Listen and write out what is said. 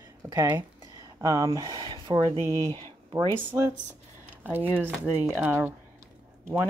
Okay. For the bracelets, I use the 1